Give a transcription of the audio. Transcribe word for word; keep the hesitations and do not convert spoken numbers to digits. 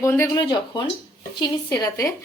বোঁদেগুলো যখন চিনির সেরাতে।